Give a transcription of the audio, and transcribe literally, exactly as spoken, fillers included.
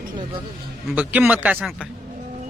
बघ, किंमत काय सांगता?